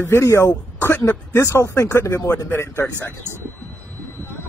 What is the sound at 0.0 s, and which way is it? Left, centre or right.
Speech, left.